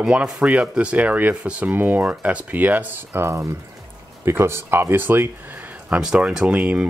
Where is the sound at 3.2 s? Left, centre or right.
Right.